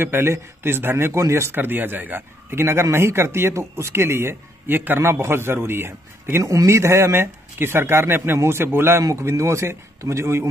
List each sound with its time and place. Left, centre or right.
0.0 s a man's voice: right
9.0 s speech: right